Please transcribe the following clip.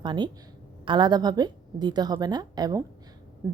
পানি আলাদাভাবে দিতে হবে না এবং।